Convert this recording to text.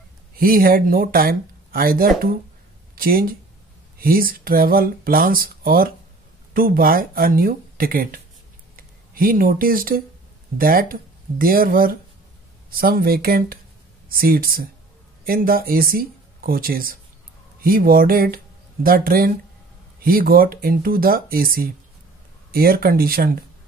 He had no time either to change his travel plans or to buy a new ticket. He noticed that there were some vacant seats in the AC coaches. He boarded the train. He got into the AC, air conditioned.